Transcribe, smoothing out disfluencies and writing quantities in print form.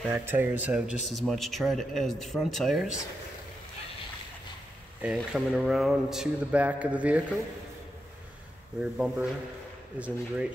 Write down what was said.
Back tires have just as much tread as the front tires. And coming around to the back of the vehicle, rear bumper is in great